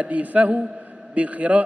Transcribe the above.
Hadithahu bi.